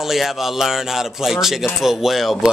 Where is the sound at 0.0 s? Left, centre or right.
Centre.